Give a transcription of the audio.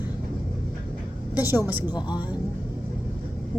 The show must go on.